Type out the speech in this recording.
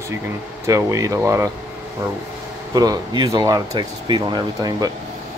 You can tell we eat a lot of, or used a lot of Texas Pete on everything, but.